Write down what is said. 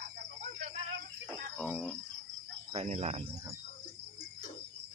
ของ ภายในร้านนะครับ